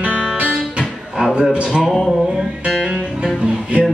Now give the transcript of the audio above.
I left home.